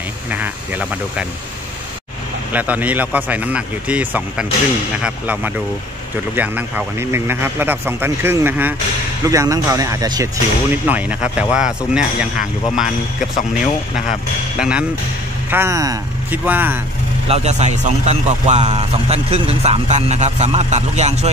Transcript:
นะฮะเดี๋ยวเรามาดูกัน และตอนนี้เราก็ใส่น้ำหนักอยู่ที่2ตันครึ่งนะครับเรามาดูจุดลูกยางนั่งเพลากันนิดนึงนะครับระดับ2ตันครึ่งนะฮะลูกยางนั่งเพลาเนี่ยอาจจะเฉียดฉิวนิดหน่อยนะครับแต่ว่าซุ้มเนี่ยยังห่างอยู่ประมาณเกือบ2นิ้วนะครับดังนั้นถ้าคิดว่าเราจะใส่2ตันกว่าๆ2ตันครึ่งถึง3ตันนะครับสามารถตัดลูกยางช่วย